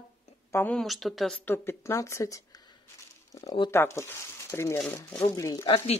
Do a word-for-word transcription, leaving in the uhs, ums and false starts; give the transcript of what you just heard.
По-моему, что-то сто пятнадцать, вот так вот примерно, рублей. Отлично.